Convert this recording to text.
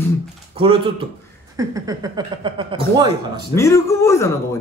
これはちょっと怖い話。ミルクボーイさんなんかも。